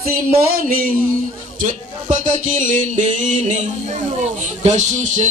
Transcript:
Simoni, twende mpaka kilindini, kashushe.